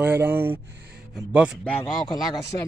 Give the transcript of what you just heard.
Ahead on and buff it back off, cause like I said,